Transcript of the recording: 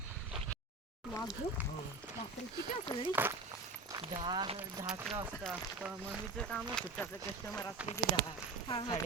वाघ. बापरे, किती वाजता तरी? 10, 10-11 वाजता. मम्मीचं कामच सुट्टा, कस्टमर असले की 10. हा.